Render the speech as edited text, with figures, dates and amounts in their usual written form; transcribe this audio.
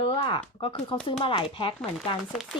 อะก็คือเขาซื้อมาหลายแพ็คเหมือนกันสัก